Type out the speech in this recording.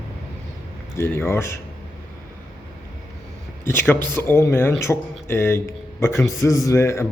Geliyor. İç kapısı olmayan çok bakımsız ve